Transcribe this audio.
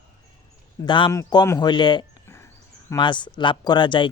দাম কম হইলে মাছ লাভ করা যায়।